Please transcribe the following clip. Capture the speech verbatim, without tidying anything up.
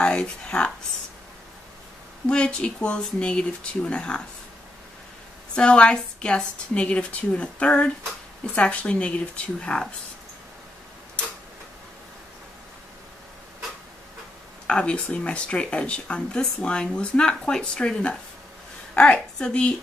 Halves, which equals negative two and a half. So I guessed negative two and a third. It's actually negative two halves. Obviously my straight edge on this line was not quite straight enough. All right, so the